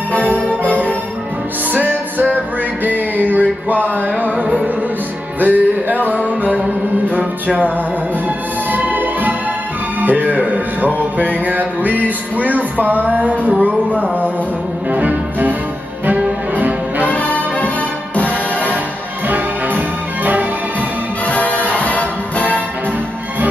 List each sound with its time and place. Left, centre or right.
0.3 s music: left
1.7 s music: right
5.4 s speech: right
7.1 s music: right
8.7 s music: right
11.1 s speech: right
14.9 s music: right
16.5 s music: right
17.1 s music: left
19.2 s music: right
21.3 s music: left